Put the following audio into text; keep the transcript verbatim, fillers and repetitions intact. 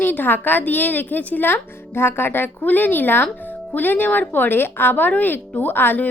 ঢাকা দিয়ে রেখেছিলাম, ঢাকাটা খুলে নিলাম। খুলে নেওয়ার পরে আবারও একটু আলু।